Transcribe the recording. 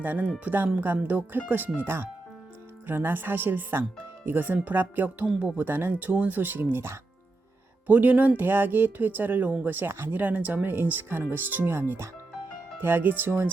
한다는 부담감도 클 것입니다. 그러나 사실상 이것은 불합격 통보보다는 좋은 소식입니다. 보류는 대학이 퇴짜를 놓은 것이 아니라는 점을 인식하는 것이 중요합니다. 대학이 지원